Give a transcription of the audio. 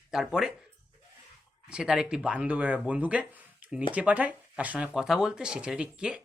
তারপরে সে তার একটি বন্ধুকে নিচে পাঠায় তার সঙ্গে কথা বলতে। সে ছেলেটি কে?